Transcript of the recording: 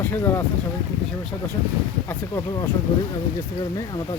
পাশে যারা আছেন সবাই খুবই শুভেচ্ছা। দর্শক, আজকে কত অসহায় গরিব এবং গেস্ট মেয়ে আমরা তার।